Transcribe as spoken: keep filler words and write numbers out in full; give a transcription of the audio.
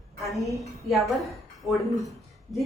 आणि यावर ओढणी जी.